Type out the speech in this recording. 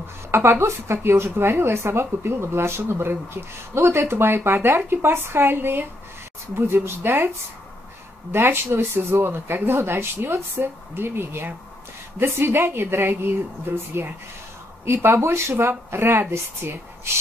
А подносы, как я уже говорила, я сама купила на блошином рынке. Ну вот это мои подарки пасхальные. Будем ждать дачного сезона, когда он начнется для меня. До свидания, дорогие друзья. И побольше вам радости.